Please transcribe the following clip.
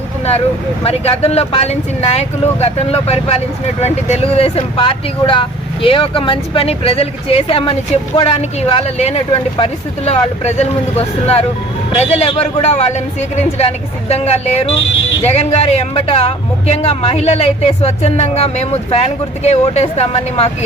అడుగుతున్నారు. మరి గతంలో పాలించిన నాయకులు, గతంలో పరిపాలించినటువంటి తెలుగుదేశం పార్టీ కూడా ఏ ఒక్క మంచి పని ప్రజలకు చేశామని చెప్పుకోవడానికి ఇవాళ లేనటువంటి పరిస్థితుల్లో వాళ్ళు ప్రజల ముందుకు వస్తున్నారు. ప్రజలు ఎవరు కూడా వాళ్ళని స్వీకరించడానికి సిద్ధంగా లేరు. జగన్ గారి ఎంబట ముఖ్యంగా మహిళలైతే స్వచ్ఛందంగా మేము ఫ్యాన్ గుర్తుకే ఓటేస్తామని మాకు.